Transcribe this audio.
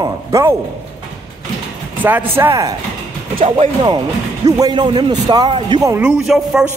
Go. Side to side. What y'all waiting on? You waiting on them to start? You gonna lose your first.